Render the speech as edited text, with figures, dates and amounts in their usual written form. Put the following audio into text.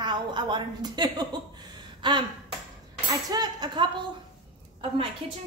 How I wanted to do. I took a couple of my kitchen